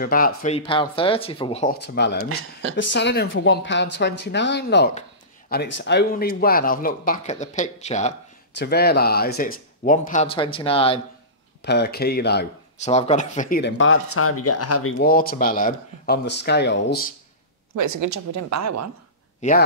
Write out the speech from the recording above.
About £3.30 for watermelons. They're selling them for £1.29, look. And it's only when I've looked back at the picture to realise it's £1.29 per kilo. So I've got a feeling by the time you get a heavy watermelon on the scales... Well, it's a good job we didn't buy one. Yeah.